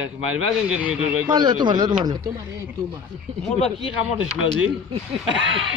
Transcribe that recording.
মাৰিবা কেনেকে তুমি? মাৰিলো, এইটো মাৰিলো, এইটো মাৰিলো। মোৰ বা কি কামত হৈছিলো আজি।